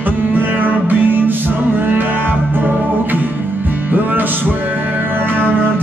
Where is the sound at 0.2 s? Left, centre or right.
Right.